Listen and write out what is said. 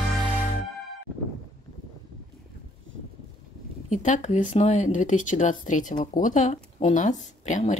Итак, весной 2023 года у нас прямо